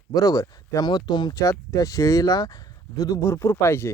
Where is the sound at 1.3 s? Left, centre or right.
Left.